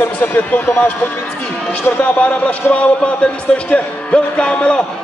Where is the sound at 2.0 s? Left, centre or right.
Left.